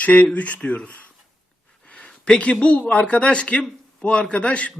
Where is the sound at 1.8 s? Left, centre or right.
Left.